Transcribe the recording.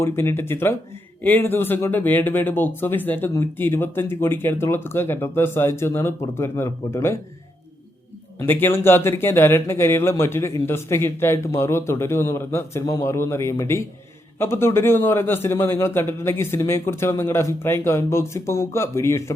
കോടി പിന്നിട്ട ചിത്രം 7 ദിവസം കൊണ്ട് world wide box office നേട്ടം 125 കോടിക്കടുത്തുള്ള തുക കണ്ടെത്താൻ സാധിച്ചെന്നാണ് പുറത്തുവരുന്ന റിപ്പോർട്ടുകൾ. എന്തൊക്കെയാണ് കാത്തിരിക്കാൻ ലാലേട്ടന്റെ കരിയറിലെ മറ്റൊരു ഇൻഡസ്ട്രി ഹിറ്റായിട്ട് മാറുമോ തുടരുമെന്ന് പറയുന്ന സിനിമ മാറുമെന്ന് അറിയാൻ വേണ്ടി. അപ്പോൾ തുടരുമെന്ന് പറയുന്ന സിനിമ നിങ്ങൾ കണ്ടിട്ടുണ്ടെങ്കിൽ സിനിമയെക്കുറിച്ചുള്ള നിങ്ങളുടെ അഭിപ്രായം കമന്റ് ബോക്സിൽ പങ്കുവെക്കുക. വീഡിയോ.